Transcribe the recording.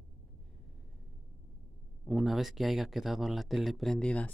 Una vez que haya quedado la tele prendida,